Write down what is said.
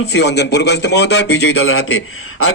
শ্রী অঞ্জন পুরকায়স্থ মহোদয় বিজয়ী দলের হাতে। আর।